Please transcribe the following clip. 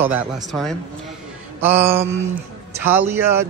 Saw that last time. Talia.